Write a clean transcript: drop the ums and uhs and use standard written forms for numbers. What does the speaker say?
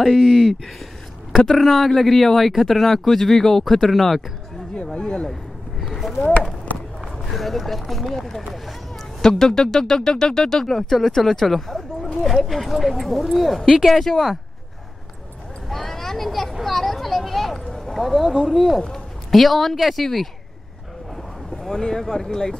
भाई खतरनाक लग रही है भाई, खतरनाक, कुछ भी कहो खतरनाक। भाई अलग। दुक दुक दुक दुक दुक दुक दुक दुक दुक। चलो चलो चलो। ये कैसे हुआ? दूर नहीं है। ये ऑन कैसी हुई? ऑन ही है, पार्किंग लाइट।